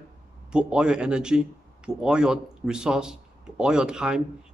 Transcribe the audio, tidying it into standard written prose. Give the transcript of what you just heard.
Put all your energy, put all your resource, put all your time.